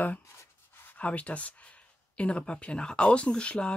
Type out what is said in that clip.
Habe ich das innere Papier nach außen geschlagen.